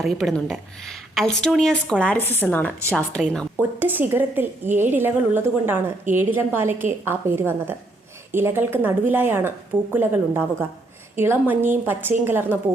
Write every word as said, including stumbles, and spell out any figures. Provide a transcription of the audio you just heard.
അറിയപ്പെടുന്നുണ്ട്. അൽസ്റ്റോണിയ സ്കൊളാരിസിസ് എന്നാണ് ശാസ്ത്രീയ നാമം. ഒറ്റ ശിഖരത്തിൽ ഏഴിലകൾ ഉള്ളതുകൊണ്ടാണ് ഏഴിലമ്പാലയ്ക്ക് ആ പേര് വന്നത്. ഇലകൾക്ക് നടുവിലായാണ് പൂക്കുലകൾ ഉണ്ടാവുക. ഇളം മഞ്ഞയും പച്ചയും കലർന്ന.